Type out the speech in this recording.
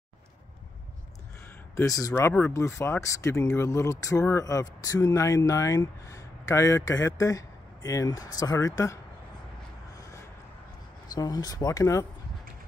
This is Robert with Blue Fox giving you a little tour of 299 Calle Cajete in Sahuarita. So I'm just walking up.